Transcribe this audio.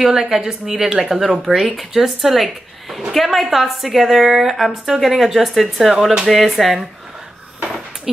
Feel like I just needed like a little break just to like get my thoughts together. I'm still getting adjusted to all of this, and